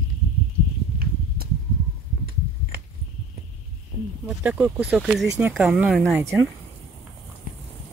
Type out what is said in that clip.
Вот такой кусок известняка мною найден.